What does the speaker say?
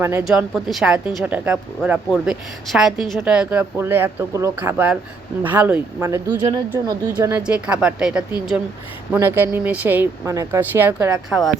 মানে জনপ্রতি 350 টাকা ওরা পড়বে। 350 টাকা করে পড়লে এতগুলো খাবার ভালোই, মানে দুজনের জন্য দুজনের যে খাবারটা এটা তিনজন মনে করেন নিমেষেই মনে করেন শেয়ার করে খাওয়া।